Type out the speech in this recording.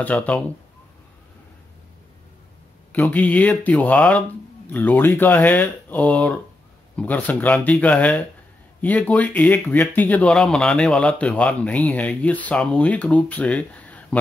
चाहता हूं, क्योंकि ये त्योहार लोहड़ी का है और मकर संक्रांति का है। ये कोई एक व्यक्ति के द्वारा मनाने वाला त्योहार नहीं है, ये सामूहिक रूप से।